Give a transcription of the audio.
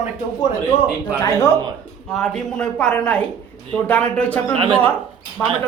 অনেকটা উপরে তো যাই হোক, ডিম মনে হয় পারে নাই। তো ডানেরটা হচ্ছে আপনার নর, বামেরটা।